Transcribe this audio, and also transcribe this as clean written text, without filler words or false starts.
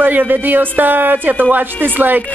Your video starts, you have to watch this like